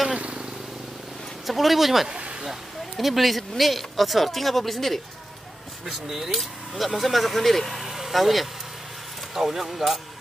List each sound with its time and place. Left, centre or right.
1.5 s speech: centre
2.0 s a sound: right
3.0 s speech: centre
5.9 s speech: centre
6.3 s speech: centre